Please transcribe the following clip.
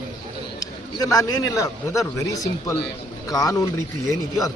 ಈಗ ನಾನೇನಿಲ್ಲ brother, very simple. ಕಾನೂನು ರೀತಿ ಏನಿದೆಯೋ ಅದು.